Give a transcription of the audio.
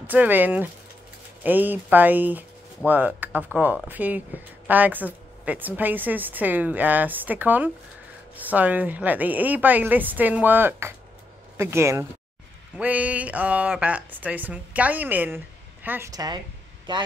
Doing eBay work. I've got a few bags of bits and pieces to stick on. So let the eBay listing work begin. We are about to do some gaming. Hashtag.